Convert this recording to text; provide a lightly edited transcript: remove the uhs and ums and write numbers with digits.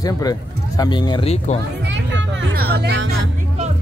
Siempre. También es rico. No, cama.